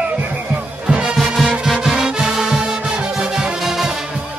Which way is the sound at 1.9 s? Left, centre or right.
Centre.